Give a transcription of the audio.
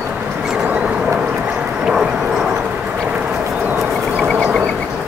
(no speech)